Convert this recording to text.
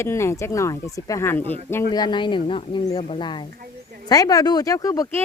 แหน่จักหน่อยก็สิไปหั่นอีกยังเหลือน้อยหนึ่งเนาะยังเหลือบ่หลาย ใส่บ่ดูเจ้าคือบ่เก